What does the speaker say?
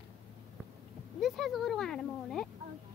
This has a little animal in it.